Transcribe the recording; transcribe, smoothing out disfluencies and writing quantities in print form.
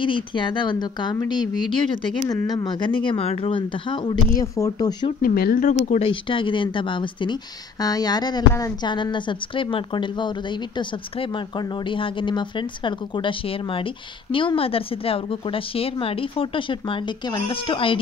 ಈ ರೀತಿಯಾದ ಒಂದು ಕಾಮಿಡಿ ವಿಡಿಯೋ ಜೊತೆಗೆ ನನ್ನ ಮಗನಿಗೆ ಮಾಡಿರುವಂತಹ ಹುಡುಗಿಯ ಫೋಟೋ ಶೂಟ್ ನಿಮ್ಮೆಲ್ರಿಗೂ ಕೂಡ ಇಷ್ಟ ಆಗಿದೆ ಅಂತ ಭಾವಿಸ್ತೀನಿ. ಯಾರ್ಯಾರೆಲ್ಲ ನನ್ನ ಚಾನಲ್ನ ಸಬ್ಸ್ಕ್ರೈಬ್ ಮಾಡ್ಕೊಂಡಿಲ್ವೋ ಅವರು ದಯವಿಟ್ಟು ಸಬ್ಸ್ಕ್ರೈಬ್ ಮಾಡ್ಕೊಂಡು ನೋಡಿ. ಹಾಗೆ ನಿಮ್ಮ ಫ್ರೆಂಡ್ಸ್ಗಳಿಗೂ ಕೂಡ ಶೇರ್ ಮಾಡಿ, ನೀವು ಮದರ್ಸಿದ್ರೆ ಅವ್ರಿಗೂ ಕೂಡ ಶೇರ್ ಮಾಡಿ. ಫೋಟೋಶೂಟ್ ಮಾಡಲಿಕ್ಕೆ ಒಂದಷ್ಟು ಐಡಿಯಾ.